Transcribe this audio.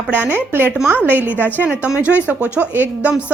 આપણે આને પ્લેટમાં લઈ લીધા છે અને તમે જોઈ શકો છો, એકદમ.